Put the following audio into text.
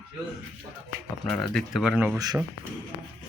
আপনারা দেখতে পারেন অবশ্য।